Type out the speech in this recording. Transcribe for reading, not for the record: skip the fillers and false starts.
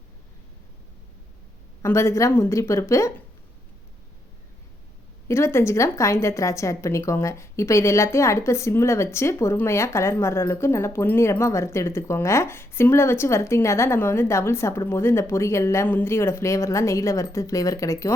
50 gram முந்திரி பருப்பு, 25 gram காய்ந்த திராட்சை ஆட் பண்ணிக்கோங்க. இப்போ இது எல்லாத்தையும் அடுப்பை சிம்மில் வச்சு பொறுமையாக கலர் மாறுற அளவுக்கு நல்லா பொன்னிறமாக வறுத்து எடுத்துக்கோங்க. சிம்மில் வச்சு வறுத்திங்கன்னா தான் நம்ம வந்து டபுள் சாப்பிடும்போது இந்த பொரிகளில் முந்திரியோட ஃப்ளேவர்லாம் நெய்யில் வறுத்து ஃப்ளேவர் கிடைக்கும்.